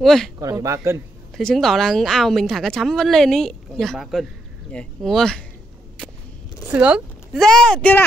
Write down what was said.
Ui, con này 3 cân. Thế chứng tỏ là ao mình thả cá chấm vẫn lên ý. Con này 3 cân. Ui. Sướng. Dê, tiền.